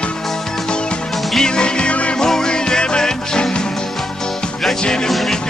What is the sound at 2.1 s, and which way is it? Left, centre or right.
Music, left.